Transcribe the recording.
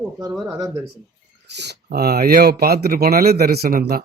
உட்காருவார், அதான் தரிசனம். ஐயாவை பார்த்துட்டு போனாலே தரிசனம் தான்.